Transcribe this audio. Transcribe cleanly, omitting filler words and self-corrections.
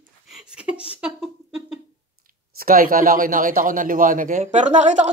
Sky Show. Sky, kala ko nakita ko ng liwanag eh. Pero nakita ko.